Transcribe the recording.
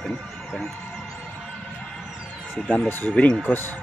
Están dando sus brincos.